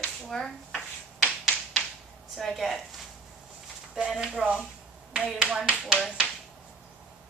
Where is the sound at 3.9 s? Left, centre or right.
Centre.